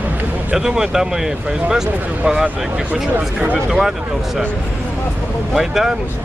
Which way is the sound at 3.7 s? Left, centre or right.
Centre.